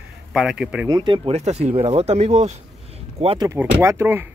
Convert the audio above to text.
Para que pregunten por esta Silveradota, amigos. 4x4.